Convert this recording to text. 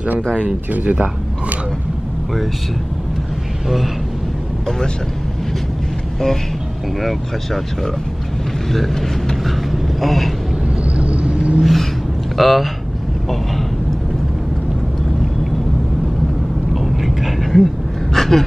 让带你听知道。我也是。啊，我们是，啊，我们要快下车了。对。啊。啊。哦。Oh my god。